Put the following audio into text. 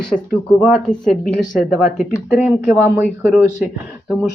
Більше спілкуватися, більше давати підтримки вам, мої хороші, тому